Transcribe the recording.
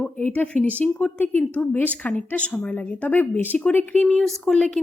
এইটা ফিনিশিং করতে কিন্তু বেশ খানিকটা সময় লাগে, তবে বেশি করে ক্রিম ইউজ করলে কিন্তু।